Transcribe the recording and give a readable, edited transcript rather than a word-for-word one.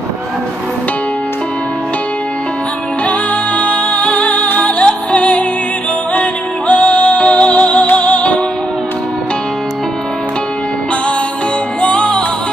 I'm not afraid anymore. I will walk.